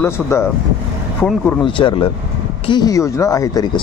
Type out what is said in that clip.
सुद्धा फोन करून विचारलं की ही योजना आहे तरी कशी.